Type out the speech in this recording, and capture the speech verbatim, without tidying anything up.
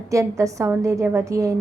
అత్యంత సౌందర్యవతి అయిన.